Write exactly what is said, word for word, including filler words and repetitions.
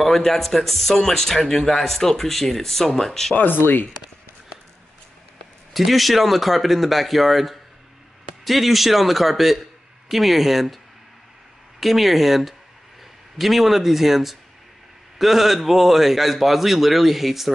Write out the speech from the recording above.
Mom and Dad spent so much time doing that. I still appreciate it so much. Bosley, did you shit on the carpet in the backyard? Did you shit on the carpet? Give me your hand. Give me your hand. Give me one of these hands. Good boy. Guys, Bosley literally hates the